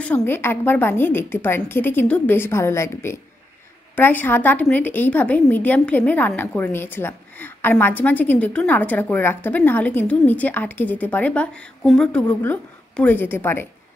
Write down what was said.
সঙ্গে একবার বানিয়ে দেখতে পারেন, খেতে কিন্তু বেশ ভালো লাগবে। প্রায় 7-8 মিনিট এইভাবে মিডিয়াম ফ্লেমে রান্না করে নিয়েছিলাম। আর মাঝে মাঝে কিন্তু একটু নাড়াচাড়া করে রাখতে হবে, নাহলে কিন্তু নিচে আটকে যেতে পারে বা কুমড়োর টুকরোগুলো পুড়ে যেতে পারে।